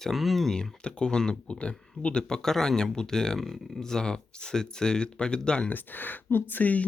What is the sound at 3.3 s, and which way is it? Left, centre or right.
Speech, centre.